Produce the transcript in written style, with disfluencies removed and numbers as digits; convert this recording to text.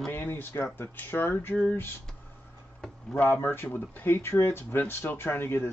Manny's got the Chargers. Rob Merchant with the Patriots. Vince still trying to get his